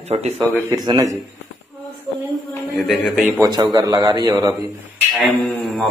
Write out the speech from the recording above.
छोटी सो गई फिर से ना जी। ये देख सकते हैं, ये पोछा वगैरह लगा रही है। और अभी टाइम।